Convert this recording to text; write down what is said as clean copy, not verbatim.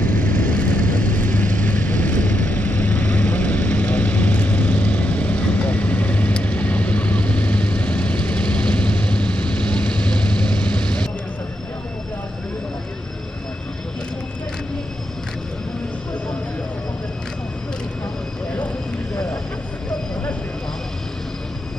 (no speech)